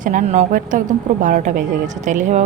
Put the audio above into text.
না, নখের তো একদম পুরো 12টা বেজে গেছে। তো ইলিশা।